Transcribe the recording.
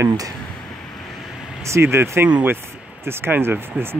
And see, the thing with this kinds of this,